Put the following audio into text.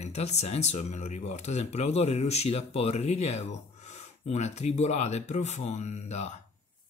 In tal senso, e me lo riporto, ad esempio, l'autore è riuscito a porre in rilievo una tribolata e profonda.